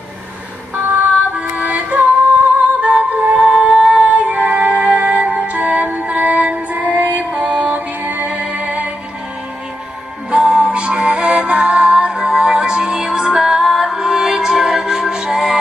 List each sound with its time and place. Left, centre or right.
0.8 s music: right
10.3 s music: centre